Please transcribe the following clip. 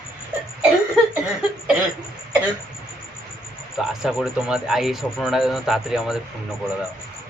তো আশা করি তোমাদের এই স্বপ্নটা যেন তাড়াতাড়ি আমাদের পূর্ণ করে দাও।